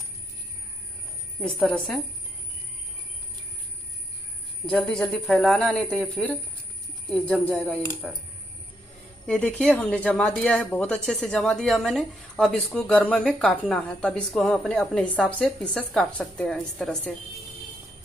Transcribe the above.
इस तरह से जल्दी जल्दी फैलाना, नहीं तो ये फिर ये जम जाएगा यहीं पर। ये देखिए हमने जमा दिया है, बहुत अच्छे से जमा दिया मैंने। अब इसको गर्म में काटना है, तब इसको हम अपने अपने हिसाब से पीसेस काट सकते हैं इस तरह से।